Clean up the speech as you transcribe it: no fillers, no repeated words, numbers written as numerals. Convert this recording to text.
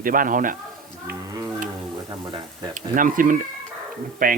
ตี้บ้านเฮาเนี่ย บ่ธรรมดา แซ่บ น้ำจิ้มมันแปลง